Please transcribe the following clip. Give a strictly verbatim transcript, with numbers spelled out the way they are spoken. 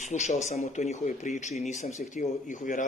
Slušao sam o toj njihovoj priči i nisam se htio ih uvjeravati.